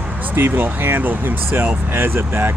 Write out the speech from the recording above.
Steven will handle himself as a back.